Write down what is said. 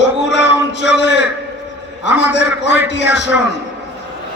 বগুড়া অঞ্চলে আমাদের কয়টি আসন?